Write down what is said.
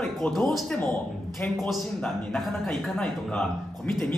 ぱりこうどうしても健康診断になかなか行かないとか、こう見て見